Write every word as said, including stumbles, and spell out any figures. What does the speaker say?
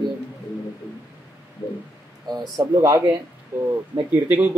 अ, सब लोग आ गए, तो मैं कीर्ति को भी।